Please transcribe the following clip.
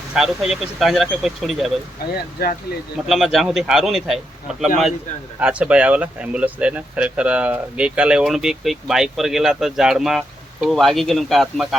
સારું થઈ જાય પછી ત્યાં જ રાખે, પછી છોડી જાય ભાઈ? અહીંયા જ્યાંથી લઈ જાય. મતલબમાં જ્યાં સુધી સારું નહીં થાય, મતલબમાં. આ છે ભાઈ આવેલા એમ્બ્યુલન્સ લઈને. ખરેખર ગઈકાલે ઓણ બી કંઈક બાઇક પર ગયેલા તો ઝાડમાં થોડું વાગી ગયેલું કે હાથમાં.